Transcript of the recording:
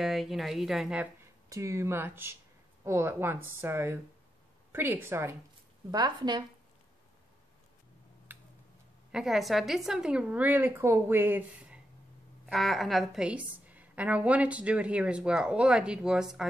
You know, you don't have too much all at once. So pretty exciting. Bye for now. Okay, so I did something really cool with another piece, and I wanted to do it here as well. All I did was I